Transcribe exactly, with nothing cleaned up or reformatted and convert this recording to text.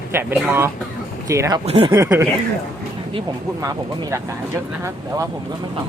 แขนเป็นมอโอเคนะครับ ที่ผมพูดมาผมก็มีหลักการเยอะนะครับ แต่ว่าผมก็ไม่สาม